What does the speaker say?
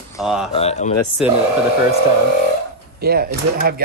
All right, I'm gonna sit in it for the first time. Yeah, is it have